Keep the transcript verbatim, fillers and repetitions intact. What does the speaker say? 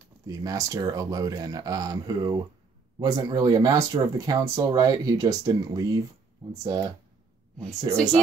The Master Elodin, um, who wasn't really a master of the council, right? He just didn't leave once uh, once it was So he